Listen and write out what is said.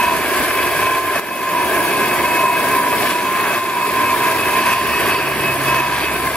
(no speech)